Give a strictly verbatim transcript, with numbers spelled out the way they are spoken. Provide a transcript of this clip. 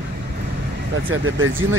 Stația de benzină.